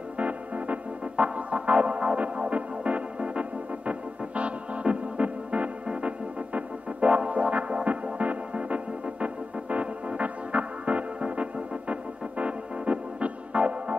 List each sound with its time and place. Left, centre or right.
0.2 s music: right
4.4 s organ: right
5.9 s music: right
11.9 s keyboard: right